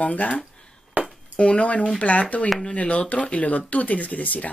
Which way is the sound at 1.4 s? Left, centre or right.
Left.